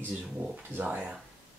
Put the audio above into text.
He's as warped as I am.